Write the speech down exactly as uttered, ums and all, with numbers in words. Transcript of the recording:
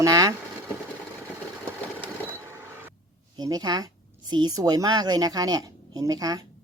นะ เห็นไหมคะ สีสวยมากเลยนะคะเนี่ย เห็นไหมคะ